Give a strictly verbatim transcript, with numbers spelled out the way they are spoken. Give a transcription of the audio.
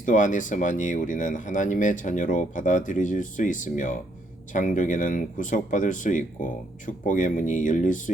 그리스도 안에서만이 우리는 하나님의 자녀로 받아들여질 수 있으며 창조계는 구속받을 수 있고 축복의 문이 열릴 수.